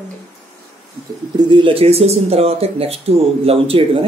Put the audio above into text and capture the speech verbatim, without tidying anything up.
ఇప్పుడు ఇది ఇలా చేసేసిన తర్వాత నెక్స్ట్ ఇలా ఉంచేయటమే.